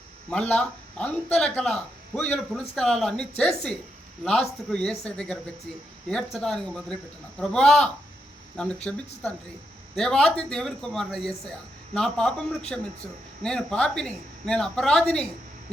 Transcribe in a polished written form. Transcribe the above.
మళ్ళా అంత లెక్కల పూజలు పునస్కారాలు అన్నీ చేసి లాస్ట్కు యేసయ్య దగ్గరకు వచ్చి ఏడ్చడానికి మొదలుపెట్టిన, ప్రభువా నన్ను క్షమించు తండ్రి, దేవాతి దేవుని కుమారుడు యేసయ్య, నా పాపమును క్షమించు, నేను పాపిని, నేను అపరాధిని.